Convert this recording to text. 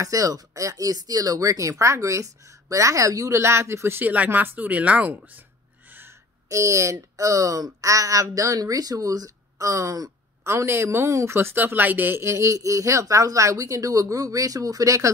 Myself, it's still a work in progress, but I have utilized it for shit like my student loans. And I've done rituals on that moon for stuff like that, and it helps. I was like, we can do a group ritual for that, because